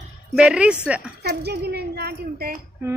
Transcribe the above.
Berries. సబ్జా గింజలు లాంటివి ఉంటాయి.